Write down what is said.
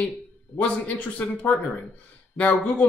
Wasn't interested in partnering. Now, Google